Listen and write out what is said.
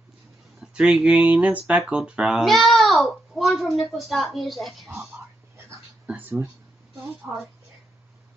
Three green and speckled frogs. No! One from Nicholas Music. That's what? Ballpark.